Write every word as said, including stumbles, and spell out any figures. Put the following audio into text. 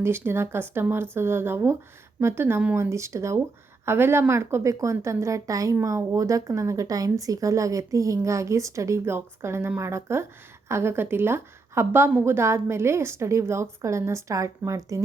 ಒಂದಿಷ್ಟು ಜನ ಕಸ್ಟಮರ್ಸ್ ಅದಾವು ಮತ್ತು ನಮ್ಮ ಒಂದಿಷ್ಟು ಅದಾವು. ಅವೆಲ್ಲ ಮಾಡ್ಕೋಬೇಕು ಅಂತಂದ್ರೆ ಟೈಮ್ ಓದಕ್ಕೆ ನನಗೆ ಟೈಮ್ ಸಿಗಲ್ಲಾಗೈತಿ. ಹೀಗಾಗಿ ಸ್ಟಡಿ ವ್ಲಾಗ್ಸ್ಗಳನ್ನು ಮಾಡೋಕೆ ಆಗಕತ್ತಿಲ್ಲ. ಹಬ್ಬ ಮುಗಿದಾದ್ಮೇಲೆ ಸ್ಟಡಿ ವ್ಲಾಗ್ಸ್ಗಳನ್ನು ಸ್ಟಾರ್ಟ್ ಮಾಡ್ತೀನಿ.